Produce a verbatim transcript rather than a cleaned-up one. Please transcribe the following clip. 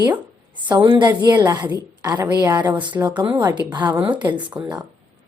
సౌందర్య లహరి అరవై ఆరవ శ్లోకము, వాటి భావము తెలుసుకుందాం.